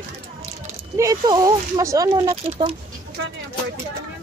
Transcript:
Hindi, ito oh. Mas ano na ito. Magkano yung 42?